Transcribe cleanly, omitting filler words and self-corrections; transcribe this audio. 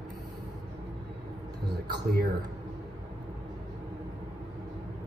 This is a clear.